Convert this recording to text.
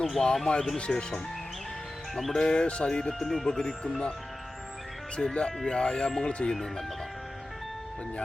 വാമായതിനു ശേഷം നമ്മുടെ ശരീരത്തിന് ഉപകരിക്കുന്ന ചില വ്യായാമങ്ങൾ ചെയ്യുന്നത് നല്ലതാണ്. അപ്പം.